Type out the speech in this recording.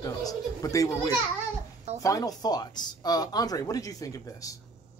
Those, but they were weird. Final thoughts. Andre, what did you think of this?